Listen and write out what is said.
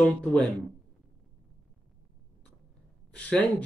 Tłem. Wszędzie.